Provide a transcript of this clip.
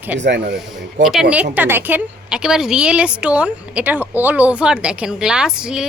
Designer এটা। এটা নেকটা দেখেন, একেবারে রিয়েল স্টোন, এটা অল ওভার দেখেন গ্লাস।